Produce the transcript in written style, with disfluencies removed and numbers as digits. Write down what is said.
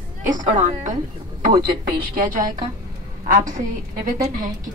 इस उड़ान पर भोजन पेश किया जाएगा। आपसे निवेदन है कि।